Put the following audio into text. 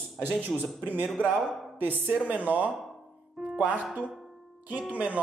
A gente usa primeiro grau, terceiro menor, quarto, quinto menor.